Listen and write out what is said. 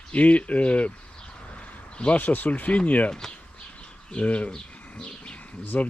І ваша сульфінія.